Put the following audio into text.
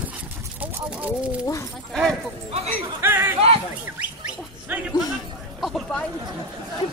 Au, au, au. Oh. Oh, Bein.